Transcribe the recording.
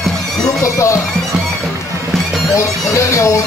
Групата от Големия.